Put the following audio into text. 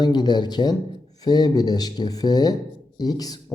Giderken F bileşke F x.